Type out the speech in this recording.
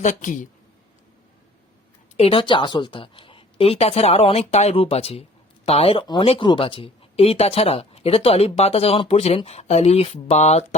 কি? এটা হচ্ছে আসল তা। এই তাছাড়া আরো অনেক তায়ের রূপ আছে, তায়ের অনেক রূপ আছে। এই তাছাড়া এটা তো আলিফ বা তা যখন পড়ছিলেন, আলিফ বা তা।